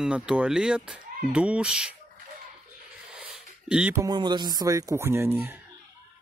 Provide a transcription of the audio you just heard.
На туалет, душ. И, по-моему, даже со своей кухней они.